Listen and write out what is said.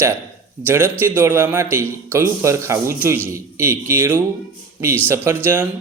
4. ઝડપથી દોડવા માટે કયું ફળ ખાવું જોઈએ? એ કેળું, બી સફરજન.